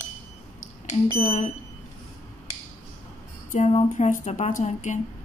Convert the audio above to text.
And then long press the button again.